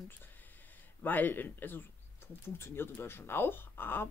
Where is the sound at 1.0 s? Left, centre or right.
Left.